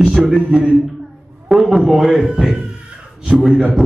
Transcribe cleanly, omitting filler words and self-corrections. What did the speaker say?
Icio nĩ igĩrĩ ũmũhoete ciugo ithatũ.